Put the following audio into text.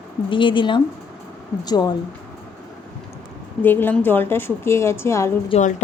দিয়ে দিলাম জল। দেখলাম জলটা শুকিয়ে গেছে, আলুর জলটা।